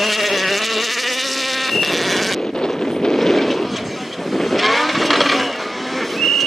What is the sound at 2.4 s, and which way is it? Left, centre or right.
Vehicle, centre.